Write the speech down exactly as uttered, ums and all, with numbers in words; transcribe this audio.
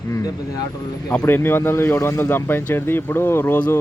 దెబ్బతిని ఆటోలకి. అప్పుడు ఎనిమిది వందలు ఏడు వందలు సంపాదించేది, ఇప్పుడు రోజు.